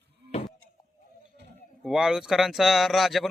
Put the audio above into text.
वाळूजकरांचा राजा पण.